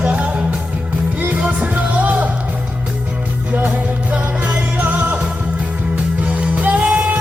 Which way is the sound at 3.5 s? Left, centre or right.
Right.